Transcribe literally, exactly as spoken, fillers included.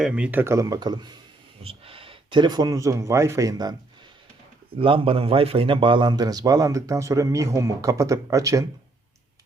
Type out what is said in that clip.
Xiaomi'yi takalım bakalım. Telefonunuzun Wi-Fi'nden lambanın Wi-Fi'ine bağlandınız. Bağlandıktan sonra Mi Home'u kapatıp açın.